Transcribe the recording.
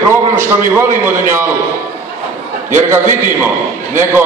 Problem što mi volimo dunjaluk, jer ga vidimo, nego.